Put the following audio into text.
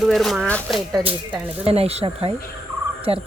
പേർ മാത്രം ഇട്ടൊരു വിത്താണിത്. ഞാൻ ഐഷ ഭായ്.